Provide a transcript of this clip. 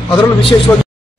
ಅದರಲ್ಲೂ ವಿಶೇಷವಾಗಿ.